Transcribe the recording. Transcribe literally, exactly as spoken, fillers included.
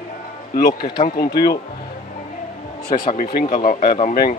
Los que están contigo se sacrifican eh, también.